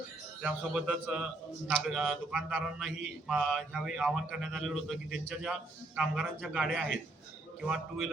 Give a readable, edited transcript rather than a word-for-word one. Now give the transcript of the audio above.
त्यासोबतच दुकानदारांनाही ह्यावेळी आवाहन करण्यात आलेलं होतं की त्यांच्या ज्या कामगारांच्या गाड्या आहेत किंवा टू व्हीलर.